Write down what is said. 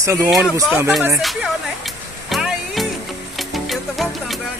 Do ônibus também, né? Vai ser pior, né? Aí, eu tô voltando. Ela